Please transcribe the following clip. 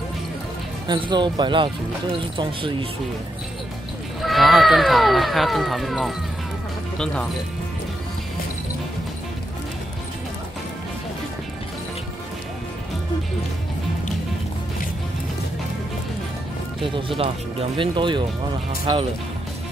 看这都摆蜡烛，真的是装饰艺术了。然后它灯塔，来看下灯塔面貌。灯塔。这都是蜡烛，两边都有，然后还有人。